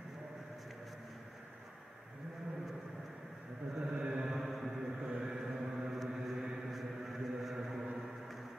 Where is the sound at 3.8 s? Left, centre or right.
Centre.